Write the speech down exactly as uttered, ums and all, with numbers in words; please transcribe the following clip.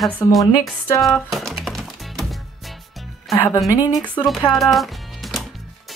I have some more N Y X stuff. I have a mini N Y X little powder.